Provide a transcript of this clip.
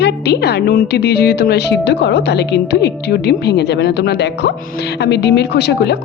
আর নুনটি দিয়ে যদি তোমরা সিদ্ধ করো তাহলে কিন্তু একটিও ডিম ভেঙে যাবে না। তোমরা দেখো আমি ডিমের খোসাগুলো